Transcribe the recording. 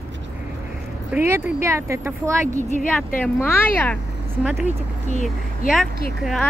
Привет, ребята, это флаги 9 мая. Смотрите, какие яркие, красивые.